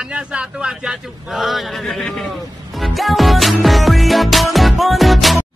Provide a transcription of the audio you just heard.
Hanya satu aja cukup.